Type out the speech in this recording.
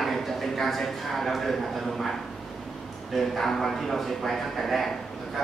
เนี่ยจะเป็นการเซตค่าแล้วเดินอัตโนมัติ เดินตามวันที่เราเซตไว้ตั้งแต่แรกแล้วก็